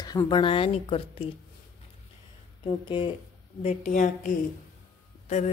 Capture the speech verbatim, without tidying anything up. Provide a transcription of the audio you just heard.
बनाया नहीं करती, क्योंकि बेटियां की। तब।